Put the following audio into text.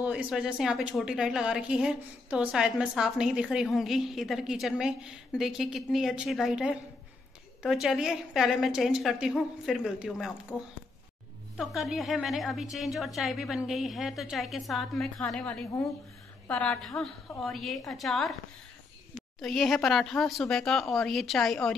तो इस वजह से यहाँ पे छोटी लाइट लगा रखी है, तो शायद मैं साफ नहीं दिख रही होंगी। इधर किचन में देखिए कितनी अच्छी लाइट है। तो चलिए पहले मैं चेंज करती हूँ, फिर मिलती हूँ मैं आपको। तो कर लिया है मैंने अभी चेंज और चाय भी बन गई है। तो चाय के साथ मैं खाने वाली हूँ पराठा और ये अचार। तो ये है पराठा सुबह का और ये चाय और।